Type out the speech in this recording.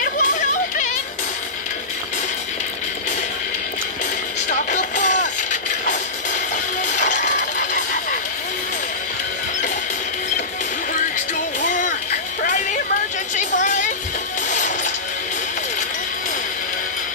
It won't open! Stop the bus! The brakes don't work! Try the emergency brake!